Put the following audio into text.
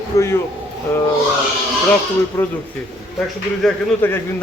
Крафтової продукції. Так що, друзяки, ну так як він.